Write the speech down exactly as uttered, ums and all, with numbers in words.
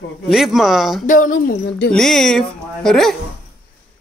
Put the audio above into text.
Leave मा। देऊ न मम्मा, देऊ। लीव। अरे।